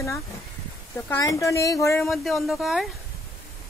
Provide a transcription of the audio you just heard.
না। তো কারেন্টও নেই, ঘরের মধ্যে অন্ধকার।